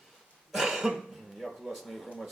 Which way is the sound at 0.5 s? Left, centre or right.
Centre.